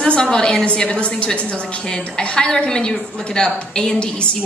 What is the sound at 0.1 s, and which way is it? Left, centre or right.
A woman's voice, left.